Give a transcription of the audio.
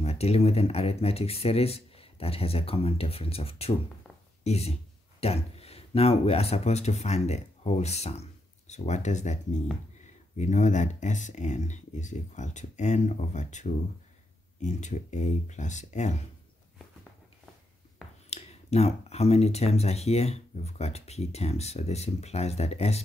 We're dealing with an arithmetic series that has a common difference of 2. Easy. Done. Now we are supposed to find the whole sum. So what does that mean? We know that Sn is equal to n over 2 into A plus L. Now, how many terms are here? We've got p terms. So this implies that S